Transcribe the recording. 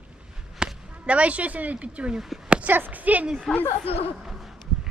Давай еще сильнее пятюню. Сейчас Ксению снесу.